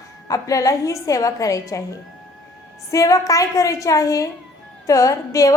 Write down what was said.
आपल्याला ही सेवा करायची आहे. सेवा काय करायची आहे? तर देवा.